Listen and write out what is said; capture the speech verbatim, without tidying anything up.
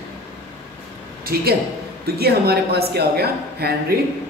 ठीक है, तो ये हमारे पास क्या हो गया, हेनरी।